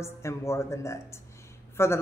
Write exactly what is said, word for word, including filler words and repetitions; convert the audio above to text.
and more of the nut. For the